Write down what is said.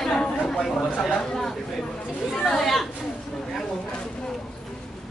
Xin mời ạ.